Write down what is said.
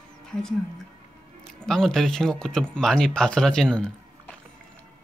달진 않네. 빵은 되게 싱겁고 좀 많이 바스라지는.